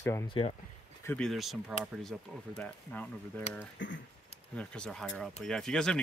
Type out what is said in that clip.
Guns, yeah. It could be there's some properties up over that mountain over there, and because they're higher up. But yeah, if you guys have any